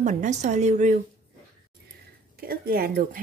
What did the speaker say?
Mình nó sôi liu riu. Cái ức gà được.